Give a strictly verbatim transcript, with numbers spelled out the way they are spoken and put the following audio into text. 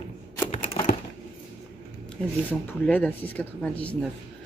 Et des ampoules L E D à six quatre-vingt-dix-neuf.